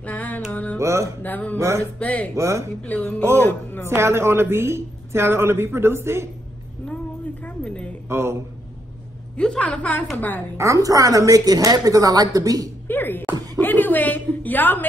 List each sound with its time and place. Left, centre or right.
0.0 s music: left
0.7 s music: right
1.2 s speech: left
2.3 s music: right
2.8 s speech: left
3.9 s speech: right
7.4 s a sound: centre
8.1 s speech: right
9.4 s a woman's voice: centre
10.6 s a woman's voice: right
12.8 s music: left
13.6 s a sound: left